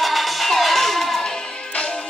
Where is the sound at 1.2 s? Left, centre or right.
Left.